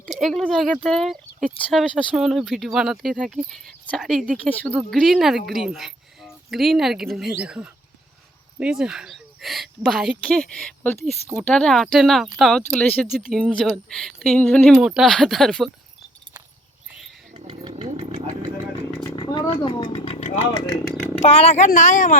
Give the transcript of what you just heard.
এগুলো জায়গাতে ইচ্ছা হবে সবসময় মনে হয় ভিডিও বানাতেই থাকি। চারিদিকে শুধু গ্রিন আর গ্রিন, গ্রিন আর গ্রিন। এই দেখো, বুঝেছো? বাইকে বলতে স্কুটারে আটে না, তাও চলে এসেছি তিনজন, তিনজনই মোটা। তারপর পা রাখার নাই আমার।